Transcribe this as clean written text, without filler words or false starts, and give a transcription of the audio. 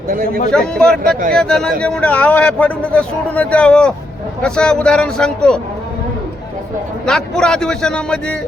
100% धनंजय मुंडे. आव ह्या फडणवीस सोडूनच द्यावं. कसं उदाहरण सांगतो, नागपूर अधिवेशनामध्ये.